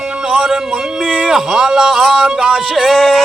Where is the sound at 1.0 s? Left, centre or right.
Centre.